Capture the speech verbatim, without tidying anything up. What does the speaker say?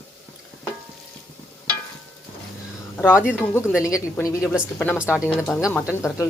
ராஜீவ் ஹோம்குக் இந்த லிங்கை கிளிக் பண்ணி வீடியோவில் ஸ்கிப் பண்ணாமல் ஸ்டார்டிங் வந்து பாருங்கள். மட்டன் பரட்டல்.